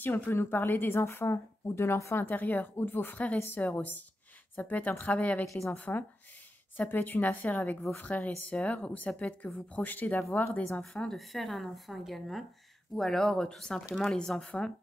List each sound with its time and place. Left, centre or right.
0.0 s a woman's voice: left
2.1 s a woman's voice: left
10.8 s a woman's voice: centre